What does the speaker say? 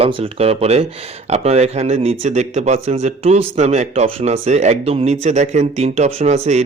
Select করার পরে আপনারা এখানে নিচে দেখতে পাচ্ছেন যে টুলস নামে একটা অপশন আছে। একদম নিচে দেখেন তিনটা অপশন আছে।